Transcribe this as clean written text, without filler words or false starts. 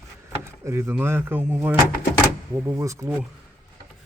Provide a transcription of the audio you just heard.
Рідина, яка умиває лобове скло.